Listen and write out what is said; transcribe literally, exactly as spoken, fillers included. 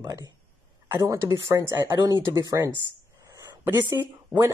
I don't want to be friends. I, I don't need to be friends. But you see, when